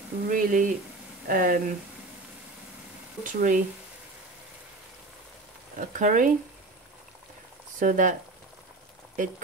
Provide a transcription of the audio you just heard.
Really watery curry so that it